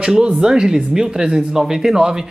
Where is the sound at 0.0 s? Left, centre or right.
Right.